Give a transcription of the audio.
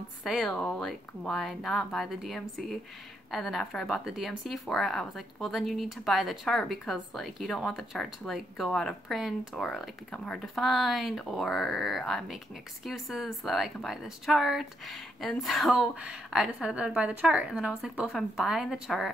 sale, like why not buy the DMC? And then after I bought the DMC for it, I was like, well, then you need to buy the chart because like you don't want the chart to like go out of print or like become hard to find, or I'm making excuses so that I can buy this chart. And so I decided that I'd buy the chart. And then I was like, well, if I'm buying the chart,